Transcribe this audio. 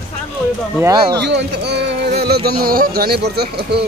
यहाँ। यो अन्त ल जम्नु हो, जानै पर्छ।